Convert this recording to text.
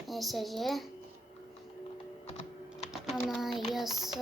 ESC. Anayasa.